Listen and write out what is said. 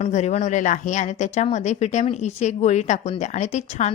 घरी बनवलेला आहे आणि त्याच्यामध्ये व्हिटॅमिन ईची एक गोळी टाकून द्या आणि ते छान.